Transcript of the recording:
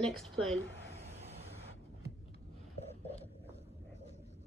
Next plane.